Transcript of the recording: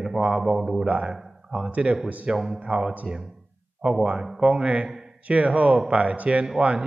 华目如来，这个佛像头前发愿讲呢，却好百千万。